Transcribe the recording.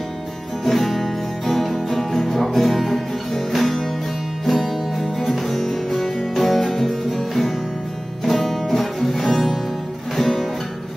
(no speech)